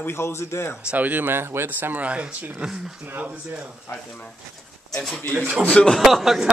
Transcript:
We holds it down. That's how we do, man. We're the samurai. Hold it down. All right then, man. MTV.